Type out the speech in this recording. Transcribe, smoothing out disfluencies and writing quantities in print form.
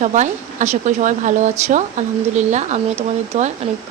সবাই আশা করি সবাই ভালো আছো। আলহামদুলিল্লাহ, আমিও তোমাদের দোয়ায় অনেক।